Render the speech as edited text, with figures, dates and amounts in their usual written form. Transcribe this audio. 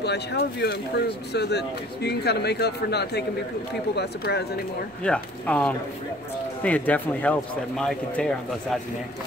How have you improved so that you can kind of make up for not taking people by surprise anymore? Yeah, I think it definitely helps that Mike and Tay are on both sides of me.